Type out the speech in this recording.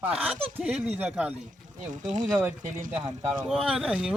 આ તો થેલી છે ખાલી. એવું તો શું છે વળી થેલીને તે હંતાળો? કોઈ નહીં.